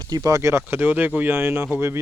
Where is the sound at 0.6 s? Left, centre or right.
Right.